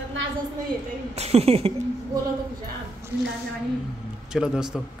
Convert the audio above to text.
लाजच नाही काही बोलतो तुझ्या. चलो दोस्तों.